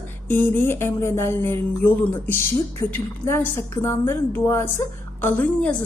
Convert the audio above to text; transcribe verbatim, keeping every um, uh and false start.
iyiliği emredenlerin yolunu ışık, kötülükten sakınanların duası alın yazısı.